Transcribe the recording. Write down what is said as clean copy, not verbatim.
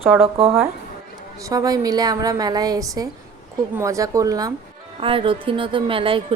চড়কও হয়। সবাই মিলে আমরা মেলায় এসে খুব মজা করলাম। আর রথিনও তো মেলায় ঘুরে।